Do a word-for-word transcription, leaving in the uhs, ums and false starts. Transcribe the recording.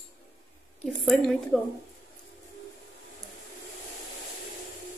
E foi muito bom.